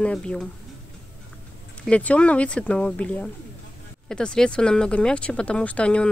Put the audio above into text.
Объем. Для темного и цветного белья. Это средство намного мягче, потому что оно